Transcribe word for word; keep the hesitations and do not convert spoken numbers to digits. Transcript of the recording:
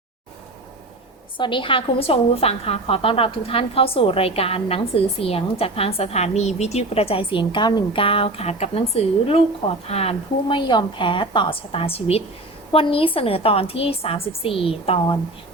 สวัสดีค่ะคุณผู้ชมคุณผู้ฟังค่ะขอต้อนรับทุกท่านเข้าสู่รายการหนังสือเสียงจากทางสถานีวิทยุกระจายเสียง เก้าหนึ่งเก้า ค่ะ กับหนังสือลูกขอทานผู้ไม่ยอมแพ้ต่อชะตาชีวิต วันนี้เสนอตอนที่ สามสิบสี่ ตอน